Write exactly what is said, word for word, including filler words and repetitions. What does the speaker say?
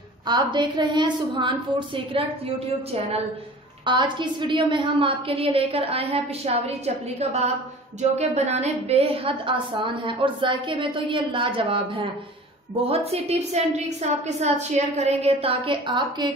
आप देख रहे हैं सुभान food secret YouTube channel. आज की इस वीडियो में हम आपके लिए लेकर आए हैं पेशावरी चपली कबाब, जो कि बनाने बेहद आसान है और जायके में तो ये लाजवाब हैं। बहुत सी tips and tricks आपके साथ शेयर करेंगे ताकि आपके।